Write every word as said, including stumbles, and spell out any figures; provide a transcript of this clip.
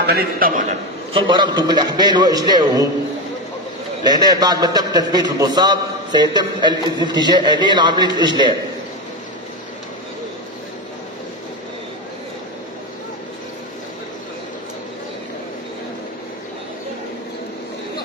عملية الطمأنة، ثم ربطه بالأحبال وإجلاؤه. لهنا بعد ما تم تثبيت المصاب سيتم الالتجاء آليا لعملية الإجلاء.